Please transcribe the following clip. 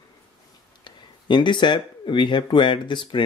In this app, we have to add this print.